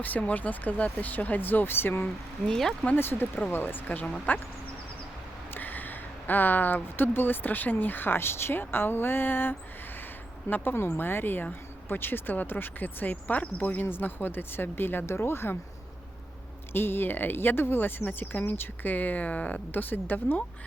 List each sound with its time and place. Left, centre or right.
0.0 s speech: left
2.5 s speech: centre
2.9 s speech: left
5.5 s speech: left
16.7 s speech: left